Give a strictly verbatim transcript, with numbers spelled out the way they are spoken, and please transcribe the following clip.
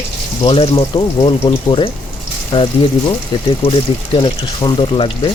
বলের মতো গোল গোল করে দিয়ে দিব, এতে করে দেখতে অনেকটা সুন্দর লাগবে।